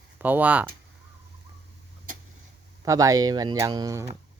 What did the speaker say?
เพราะว่า ผ้าใบมันยัง